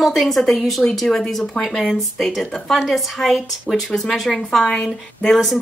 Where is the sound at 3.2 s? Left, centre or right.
Centre.